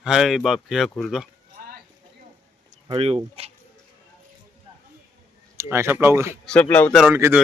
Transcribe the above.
હાય બાપ, ઘે ઘુર તો હરિયું. આ સપલા સપલા ઉતારવાનું કીધું.